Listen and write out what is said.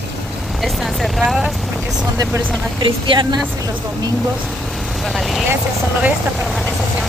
Están cerradas porque son de personas cristianas y los domingos van a la iglesia. Solo esta permanece siempre.